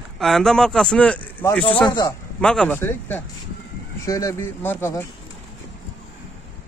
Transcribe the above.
Ayağında markasını istiyorsan Marka var da. Marka var. Göstereyim de. Şöyle bir marka var.